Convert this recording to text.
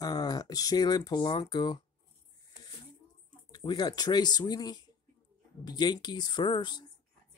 Shaylin Polanco. We got Trey Sweeney, Yankees first.